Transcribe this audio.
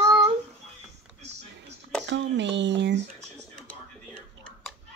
Oh man.